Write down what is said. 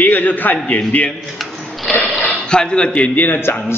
第一个就是看点点，看这个点点的长。